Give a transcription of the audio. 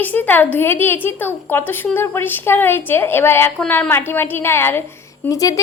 তার ধুয়ে দিয়েছি, তো কত সুন্দর পরিষ্কার হয়েছে। এবার এখন আর মাটি মাটি নাই, আর নিচের।